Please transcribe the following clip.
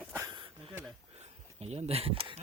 കയ്യെന്താ?